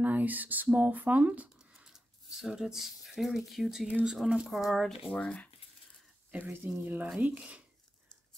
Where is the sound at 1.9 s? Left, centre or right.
Centre.